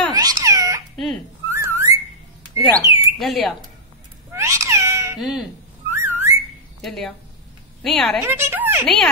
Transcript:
इधर आओ, जल्दी आओ। जल्दी आओ। नहीं आ रहे, नहीं आ।